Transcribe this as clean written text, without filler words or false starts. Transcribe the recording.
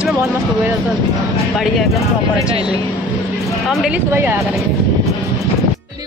बहुत मस्त हुए, बढ़िया एकदम प्रॉपर अच्छे से। हम डेली सुबह ही आया करेंगे।